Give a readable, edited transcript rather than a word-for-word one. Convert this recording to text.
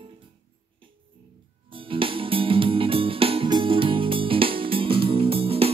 (no speech)